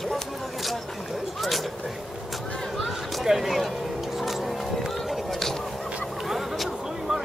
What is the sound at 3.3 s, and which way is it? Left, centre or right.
Speech, centre.